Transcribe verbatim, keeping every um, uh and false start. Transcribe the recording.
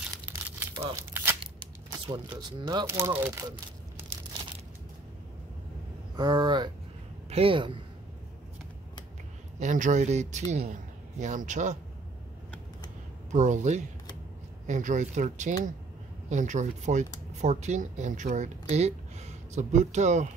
Wow, this one does not want to open. All right, Pan, Android eighteen, Yamcha, Broly, Android thirteen, Android fourteen, Android eight, Zabuto,